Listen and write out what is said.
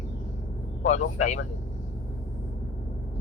พ่อสงสัยมัน